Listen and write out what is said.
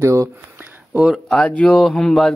हो। और आज जो हम बात।